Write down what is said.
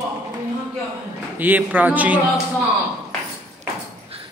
ये प्राचीन।